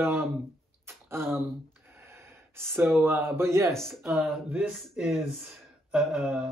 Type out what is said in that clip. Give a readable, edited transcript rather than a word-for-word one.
But yes, this is a